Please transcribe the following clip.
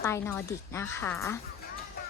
ไตล์นอร์ดิกนะคะ